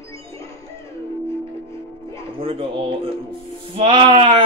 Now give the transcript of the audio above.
I'm gonna go all... Fuck!